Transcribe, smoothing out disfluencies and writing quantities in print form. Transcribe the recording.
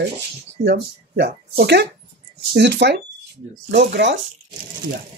Yeah. Okay. Is it fine? Yes. No grass? Yeah.